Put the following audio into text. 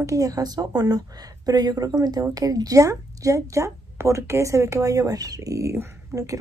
Maquillajazo o no, pero yo creo que me tengo que ir ya, ya, ya, porque se ve que va a llover y no quiero.